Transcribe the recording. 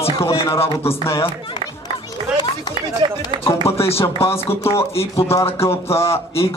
Си ходи на работа с нея. Купата и шампанското и подаръка от